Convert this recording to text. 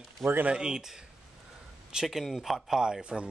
We're gonna eat chicken pot pie from